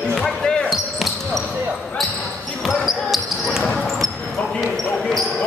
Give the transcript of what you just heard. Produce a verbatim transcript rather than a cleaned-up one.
Right there. Go get it, go get it.